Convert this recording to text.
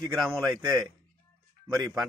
ఈ గ్రామంలో అయితే మరి పంట.